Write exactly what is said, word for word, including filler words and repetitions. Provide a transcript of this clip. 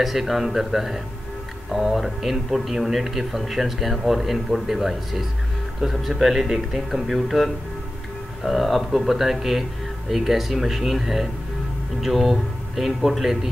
कैसे काम करता है और इनपुट यूनिट के फंक्शंस क्या हैं और इनपुट डिवाइसेस। तो सबसे पहले देखते हैं कंप्यूटर। आपको पता है कि एक ऐसी मशीन है जो इनपुट लेती।